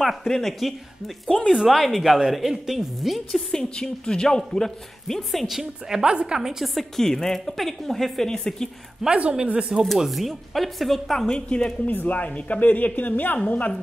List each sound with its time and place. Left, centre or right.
0.0 s a woman's voice: centre
3.3 s a woman's voice: centre
5.6 s a man's voice: centre
6.6 s a woman's voice: centre
9.1 s speech: right
9.9 s a woman's voice: centre
11.8 s a woman's voice: left